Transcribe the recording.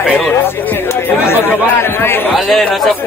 Peor. Vale, no se.